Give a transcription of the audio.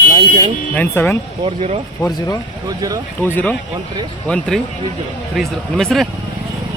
97 97 40 40 20 20 13 13 30. 30. ನಿಮ್ಮ ಹೆಸರು?